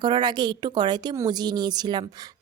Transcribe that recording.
করার আগে একটু কড়াইতে মজিয়ে নিয়েছিলাম।